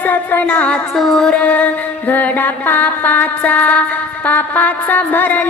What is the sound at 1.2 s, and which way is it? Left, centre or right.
Music, left.